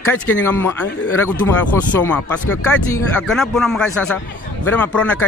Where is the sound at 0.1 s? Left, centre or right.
Centre.